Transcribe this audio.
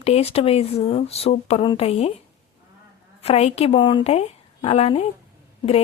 Taste wise super ఉంటాయి. ఫ్రైకి బాగుంటాయి, అలానే.